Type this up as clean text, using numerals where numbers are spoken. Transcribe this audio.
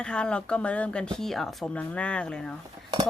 นะคะเราก็มาเริ่มกันที่โฟมล้างหน้ากันเลยเนาะ